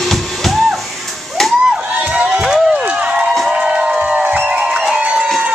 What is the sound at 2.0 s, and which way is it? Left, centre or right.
Crowd, right.